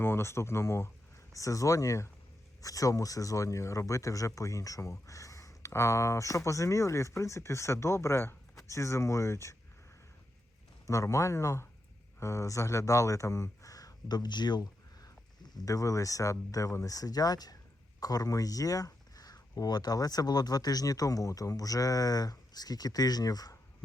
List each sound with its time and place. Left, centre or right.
0.0 s speech: left
1.3 s speech: left
10.8 s speech: left
15.5 s speech: left